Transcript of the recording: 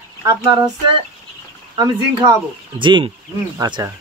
আপনার হচ্ছে আমি জিঙ্ক খাওয়াবো। জিঙ্ক? আচ্ছা।